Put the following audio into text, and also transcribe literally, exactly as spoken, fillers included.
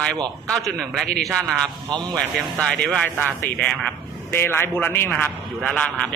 บอก เก้าจุดหนึ่ง Black Edition นะครับ พร้อมแหวนเพียงสไตล์ Devil Eye ตาสีแดงนะครับ Daylight Blue Running นะครับ อยู่ด้านล่างนะครับ